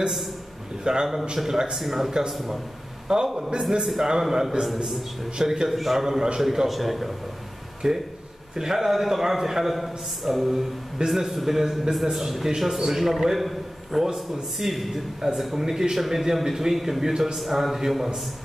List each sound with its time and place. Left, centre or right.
0.8 s a man's voice: centre
3.9 s a man's voice: centre
7.8 s a man's voice: centre